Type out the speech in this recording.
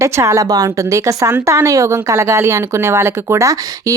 చాలా బాగుంటుంది. ఇక సంతాన యోగం కలగాలి అనుకునే వాళ్ళకి కూడా ఈ